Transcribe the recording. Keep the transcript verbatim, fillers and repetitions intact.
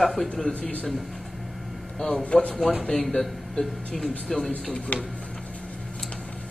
Halfway through the season, uh, what's one thing that the team still needs to improve?